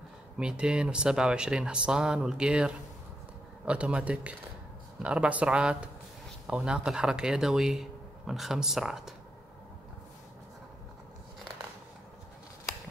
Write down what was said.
227 حصان، والجير اوتوماتيك من 4 سرعات أو ناقل حركة يدوي من 5 سرعات.